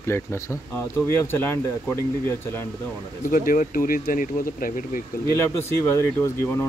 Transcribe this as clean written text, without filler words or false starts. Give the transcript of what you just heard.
Plate na, sir? So we have challaned accordingly. We have challaned the owner. Because they were tourists, then it was a private vehicle. We'll have to see whether it was given on.